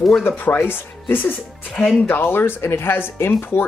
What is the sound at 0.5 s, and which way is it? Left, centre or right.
Speech, left.